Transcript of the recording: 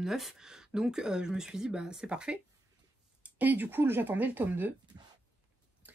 9. Donc je me suis dit, bah c'est parfait. Et du coup, j'attendais le tome 2.